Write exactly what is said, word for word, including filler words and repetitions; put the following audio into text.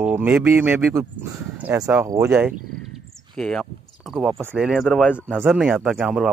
May be may be कुछ ऐसा हो जाए कि को वापस ले लें, अदरवाइज़ नज़र नहीं आता कि आमिर।